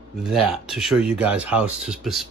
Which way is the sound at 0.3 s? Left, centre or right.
Centre.